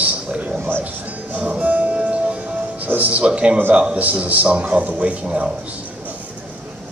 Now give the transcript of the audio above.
Later in life. So this is what came about. This is a song called The Waking Hours.